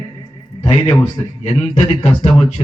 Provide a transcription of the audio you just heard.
ధైర్యం వస్తుంది. ఎంతటి కష్టం వచ్చినా.